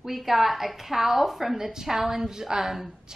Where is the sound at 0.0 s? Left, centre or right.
Centre.